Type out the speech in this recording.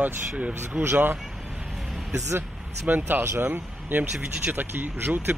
Wzgórza z cmentarzem. Nie wiem, czy widzicie taki żółty